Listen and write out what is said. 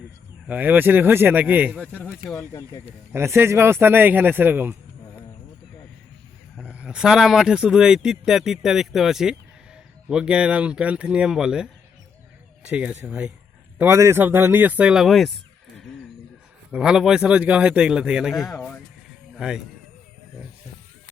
হ্যাঁ, এবছর হয়েছে নাকি? এবছর হয়েছে হালকা হালকা করে। মানে সেচ ব্যবস্থা নেই এখানে সেরকম? হ্যাঁ, সারা মাঠে শুধু এই তিত্তা তিত্তা দেখতে পাচ্ছি। বৈজ্ঞানিক নাম প্যান্থেনিয়াম বলে। ঠিক আছে ভাই, তোমাদের এই সব ধরনের নিজস্ব এগুলা মহিষ, ভালো পয়সা রোজগার হয় তো এগুলা থেকে নাকি? হ্যাঁ, হয়। হ্যাঁ।